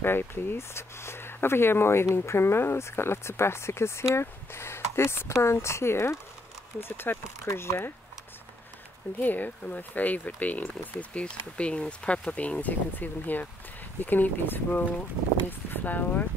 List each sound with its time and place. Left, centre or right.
0.0 s speech: left
9.2 s speech: left